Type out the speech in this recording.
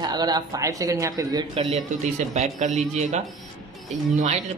अगर आप 5 सेकंड यहाँ पे वेट कर लेते हो तो इसे बैक कर लीजिएगा। इन्वाइट।